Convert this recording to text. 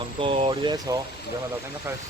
거리에서 위험하다고 생각할 수.